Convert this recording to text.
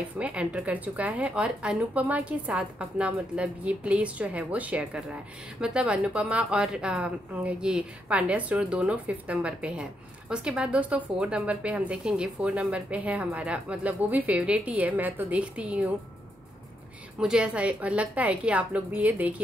में एंटर कर चुका है और अनुपमा के साथ अपना मतलब ये प्लेस जो है वो शेयर कर रहा है। मतलब अनुपमा और ये पांड्या स्टोर दोनों 5th number पे हैं। उसके बाद दोस्तों 4 नंबर पे हम देखेंगे, 4 नंबर पे है हमारा, मतलब वो भी फेवरेट ही है, मैं तो देखती ही हूँ, मुझे ऐसा लगता है कि आप लोग भी ये देख ही।